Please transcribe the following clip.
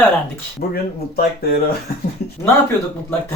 Öğrendik? Bugün mutlak değeri öğrendik. Ne yapıyorduk mutlak?